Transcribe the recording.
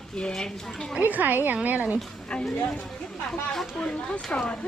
อันนี้ขายอย่างแน่ละนี่ อันนี้ข้าวปุ้นข้าวซอย